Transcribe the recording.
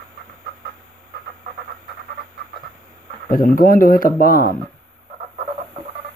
But I'm going to hit a bomb.